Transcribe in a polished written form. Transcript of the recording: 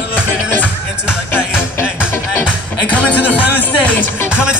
A little bit of this into like that, yeah. Hey, hey. And coming to the front of the stage, coming.